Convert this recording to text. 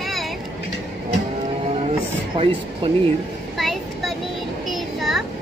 Spice paneer. Spice paneer pizza.